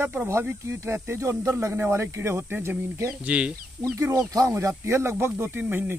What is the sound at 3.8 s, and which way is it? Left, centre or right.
Speech, right.